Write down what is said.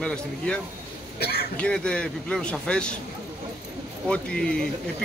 Μέρα στην υγεία. Γίνεται επιπλέον σαφές ότι